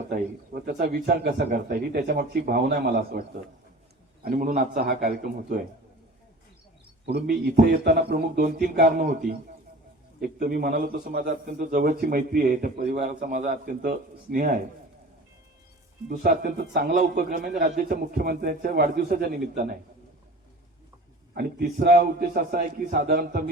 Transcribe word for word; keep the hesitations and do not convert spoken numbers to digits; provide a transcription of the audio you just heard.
करता येईल व त्याचा विचार कसा करता येईल, ही त्याच्या मागची भावना आहे मला असं वाटतं. आणि म्हणून आजचा हा कार्यक्रम होतोय. म्हणून मी इथे येताना प्रमुख दोन तीन कारणं होती. एक तर मी म्हणालो तसं माझा अत्यंत जवळची मैत्री आहे, त्या परिवाराचा माझा अत्यंत स्नेह आहे. दुसरा अत्यंत चांगला उपक्रम आहे आणि राज्याच्या मुख्यमंत्र्यांच्या वाढदिवसाच्या निमित्तानं आहे. आणि तिसरा उद्देश असा आहे की साधारणतः मी.